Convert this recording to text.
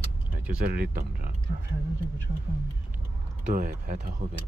哎，就在这里等着。就排在这个车后面。对，排他后边。